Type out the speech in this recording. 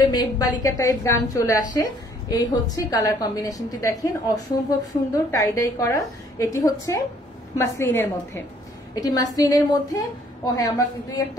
মেঘবালিকা type গান চলে আসে। এই হচ্ছে কালার কম্বিনেশনটি দেখেন, অসম্ভব সুন্দর টাইডাই করা। এটি হচ্ছে মাসলিনের মধ্যে, এটি মাসলিনের মধ্যে। ও হ্যাঁ, আমরা দুই একটা